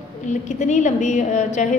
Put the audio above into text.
कितनी लंबी चाहे।